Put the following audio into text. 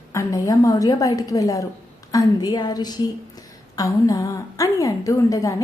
అన్నయ్య మౌర్య బయటికి వెళ్ళారు అంది ఆరుషి. అవునా అని అంటూ ఉండగానే.